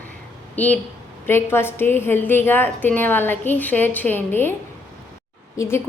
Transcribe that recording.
ఈ బ్రేక్ఫాస్ట్ హెల్తీగా తినే వాళ్ళకి షేర్ చేయండి. ఇది.